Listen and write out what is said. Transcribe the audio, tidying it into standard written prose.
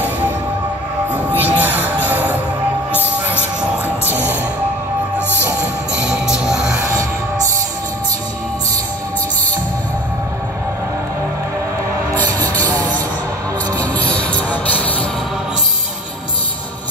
Who we now know was first born dead on the 7th day of July, 1777. Abigail was being named our king, was second son.